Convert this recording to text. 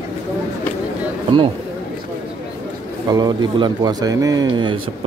Penuh. Kalau di bulan puasa ini.